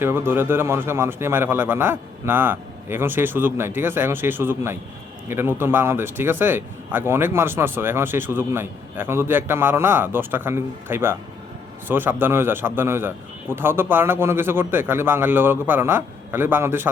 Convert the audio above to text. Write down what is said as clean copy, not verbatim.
সেভাবে ধরে ধরে মানুষকে মানুষ নিয়ে মারা ফেলাইবা না। না, এখন সেই সুযোগ নাই, ঠিক আছে? এখন সেই সুযোগ নাই। এটা নতুন বাংলাদেশ, ঠিক আছে? আগে অনেক মানুষ মারছো, এখন সেই সুযোগ নাই। এখন যদি একটা মারো না, 10টা খানি খাইবা। সো সাবধান হয়ে যা, সাবধান হয়ে যা। কোথাও তো পারো না কোনো কিছু করতে, খালি বাঙালি লোককে পারো না, খালি বাংলাদেশ।